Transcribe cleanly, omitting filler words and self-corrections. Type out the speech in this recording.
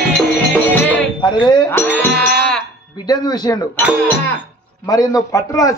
అరే బిడ్డను చూసిండు. మరి ఏందో పట్టురా.